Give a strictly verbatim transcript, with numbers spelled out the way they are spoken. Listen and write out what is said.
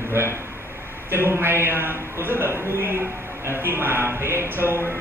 Rồi ạ. Cho hôm nay tôi rất là vui khi mà thấy anh Châu.